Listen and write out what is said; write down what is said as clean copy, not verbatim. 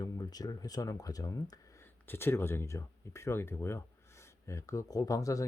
물질을 회수하는 과정, 재처리 과정이죠. 필요하게 되고요. 그 고방사성